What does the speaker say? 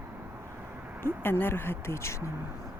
і енергетичному.